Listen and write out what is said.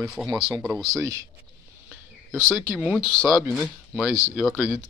Uma informação para vocês. Eu sei que muitos sabem, né? Mas eu acredito.